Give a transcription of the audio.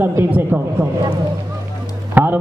ᱴᱤᱢ ᱥᱮᱫ ᱠᱷᱚᱱ᱾ ᱟᱨ